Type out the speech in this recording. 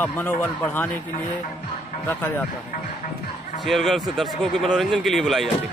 मनोबल बढ़ाने के लिए रखा जाता है। चीयर गर्ल्स दर्शकों के मनोरंजन के लिए बुलाई जाती है।